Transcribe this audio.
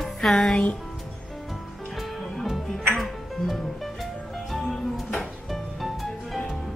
はい。